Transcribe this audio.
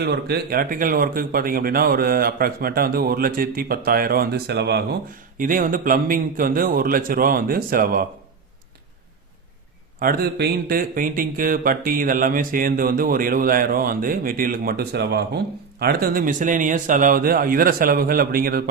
Work, electrical ஒர்க்குக்கு பார்த்திங்க அப்படின்னா ஒரு அப்ராக்சிமேட்டாக வந்து 1,10,000 ரூபா வந்து செலவாகும். இதே வந்து ப்ளம்பிங்க்கு வந்து 1 லட்ச ரூபா வந்து செலவாகும். அடுத்து பெயிண்டிங்க்கு பட்டி இதெல்லாமே சேர்ந்து வந்து ஒரு 70,000 ரூபா வந்து மெட்டீரியலுக்கு மட்டும் செலவாகும். அடுத்து வந்து மிஸ்லேனியஸ், அதாவது இதர செலவுகள் அப்படிங்கிறது.